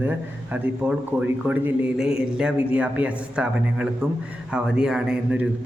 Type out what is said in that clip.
അതിപ്പോൾ കോഴിക്കോട് ജില്ലയിലെ എല്ലാ വിദ്യാഭ്യാസ സ്ഥാപനങ്ങൾക്കും അവധിയാണ് എന്നൊരു.